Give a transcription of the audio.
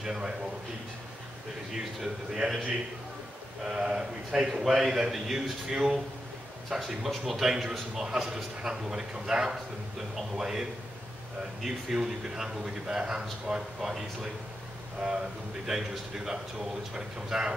Generate a lot of heat that is used to the energy. We take away then the used fuel. It's actually much more dangerous and more hazardous to handle when it comes out than on the way in. New fuel you could handle with your bare hands quite easily. It wouldn't be dangerous to do that at all. It's when it comes out.